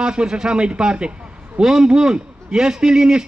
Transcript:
Și așa mai departe. Om bun, ești liniștit.